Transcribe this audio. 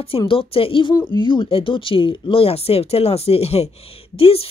Team don tell even Yul Edochie lawyer sef tell am say this.